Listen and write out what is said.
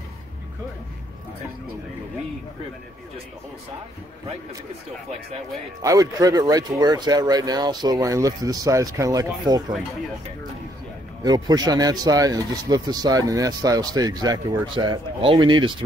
You could. Will we crib just the whole side, right? Because it could still flex that way. I would crib it right to where it's at right now, so when I lift to this side, it's kind of like a fulcrum. Okay. It'll push on that side, and it'll just lift this side, and then that side will stay exactly where it's at. All we need is 3.